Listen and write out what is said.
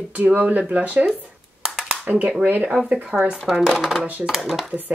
Duo Le Blushes and get rid of the corresponding blushes that look the same.